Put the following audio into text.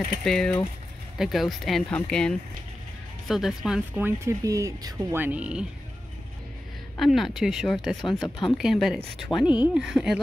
The Boo, the ghost and pumpkin. So this one's going to be 20. I'm not too sure if this one's a pumpkin, but it's 20. It